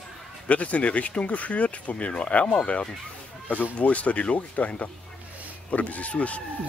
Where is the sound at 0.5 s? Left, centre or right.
Left.